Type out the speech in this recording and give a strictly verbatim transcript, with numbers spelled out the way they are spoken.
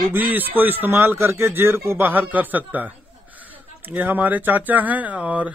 वो भी इसको इस्तेमाल करके जेर को बाहर कर सकता है। ये हमारे चाचा हैं और।